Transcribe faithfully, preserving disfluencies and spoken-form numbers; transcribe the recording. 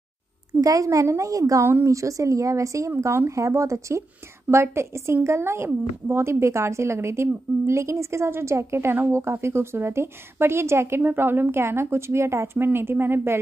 Guys मैंने ना ये गाउन मीशो से लिया है। वैसे ये गाउन है बहुत अच्छी, बट सिंगल ना ये बहुत ही बेकार सी लग रही थी, लेकिन इसके साथ जो जैकेट है ना वो काफ़ी खूबसूरत थी। बट ये जैकेट में प्रॉब्लम क्या है ना, कुछ भी अटैचमेंट नहीं थी। मैंने बेल्ट।